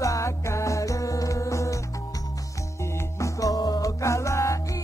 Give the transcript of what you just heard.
わかる。インコかわい。